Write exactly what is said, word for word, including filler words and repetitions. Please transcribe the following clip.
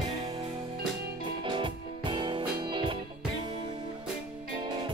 (no speech)